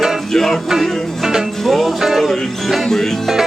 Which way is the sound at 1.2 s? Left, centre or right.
Centre.